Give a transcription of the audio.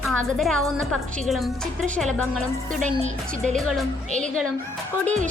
ആഗതരാവുന്ന പക്ഷികളും ചിത്രശലഭങ്ങളും തുടങ്ങി ചിതലുകളും എലികളും കൊടിയ.